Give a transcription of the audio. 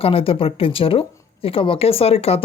అయితే ప్రకటించారు. ఇక ఒకేసారి ఖాతా.